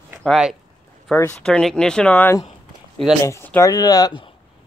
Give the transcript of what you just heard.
Alright, first turn the ignition on. You're going to start it up.